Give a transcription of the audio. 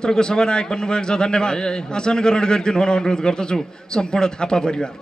सभानायक बन्नुभएको छ। धन्यवाद। आसन ग्रहण गरिदिनु हुन अनुरोध गर्दछु सम्पूर्ण थापा परिवार।